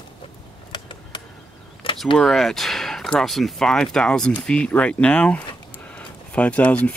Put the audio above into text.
So we're at crossing 5,000 feet right now. 5,000